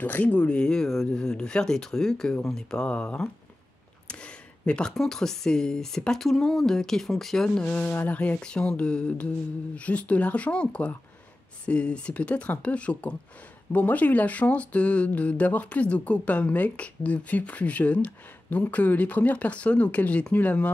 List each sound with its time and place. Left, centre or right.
0.0 s speech: left
4.1 s a sound: centre
4.9 s speech: centre; by 20.7 s left